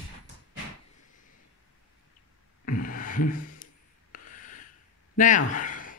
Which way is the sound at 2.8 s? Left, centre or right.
Left.